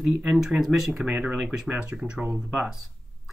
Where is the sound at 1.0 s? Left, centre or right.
Centre.